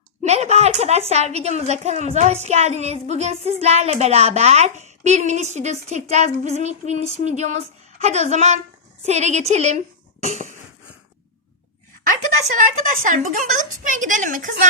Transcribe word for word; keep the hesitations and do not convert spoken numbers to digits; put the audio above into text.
Merhaba arkadaşlar, videomuza kanalımıza hoş geldiniz. Bugün sizlerle beraber bir miniş videosu çekeceğiz. Bu bizim ilk miniş videomuz. Hadi o zaman seyre geçelim. Arkadaşlar arkadaşlar bugün balık tutmaya gidelim mi? Kızlar.